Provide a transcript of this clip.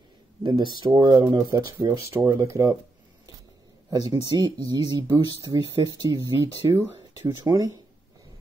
Then the store, I don't know if that's a real store, look it up. As you can see, Yeezy Boost 350 V2 220.